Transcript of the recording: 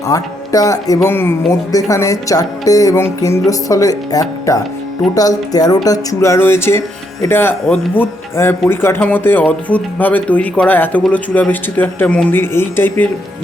8টা এবং মধ্যেখানে 4টে এবং কেন্দ্রস্থলে একটা, টোটাল 13টা চূড়া রয়েছে। এটা অদ্ভুত পরিকাঠামোতে অদ্ভুতভাবে তৈরি করা এতগুলো চূড়া বেষ্টিত একটা মন্দির। এই টাইপের।